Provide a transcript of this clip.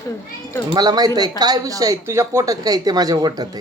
मला माहित आहे काय विषय आहे. तुझ्या पोटात काय ते माझ्या पोटात आहे.